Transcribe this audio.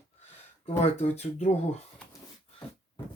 Давайте оцю другу.